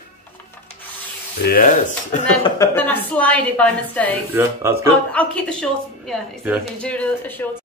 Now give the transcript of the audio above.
Yes. And then I slide it by mistake. Yeah, that's good. I'll keep the short. Yeah, it's easier to do a short.